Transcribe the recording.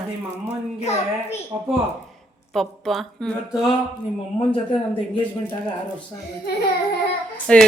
ನಿಮ್ಮ ಅಮ್ಮನ್ಗೆ ಪಪ್ಪ. ಪಪ್ಪ. ಇವತ್ತು ನಿಮ್ಮ ಅಮ್ಮನ ಜೊತೆ ನಮ್ದು ಎಂಗೇಜ್ಮೆಂಟ್ ಆಗ 6 ವರ್ಷ ಆಗೋಯ್ತು.